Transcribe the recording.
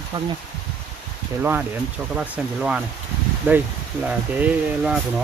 Bác nhé. Cái loa để em cho các bác xem cái loa này. Đây là cái loa của nó.